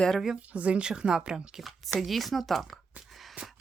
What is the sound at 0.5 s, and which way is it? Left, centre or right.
Speech, right.